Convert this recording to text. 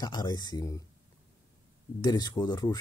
Ka caraysiin deriskooda Ruushka.